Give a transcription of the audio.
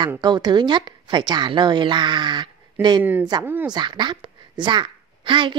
Câu thứ nhất phải trả lời là, nên dõng dạc đáp, dạ, 2.